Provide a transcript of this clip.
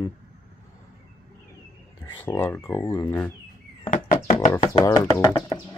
There's a lot of gold in there. A lot of flour gold.